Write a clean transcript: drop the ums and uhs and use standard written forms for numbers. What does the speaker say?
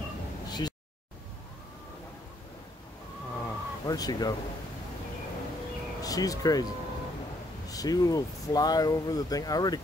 She's... Where'd she go? She's crazy. She will fly over the thing. I already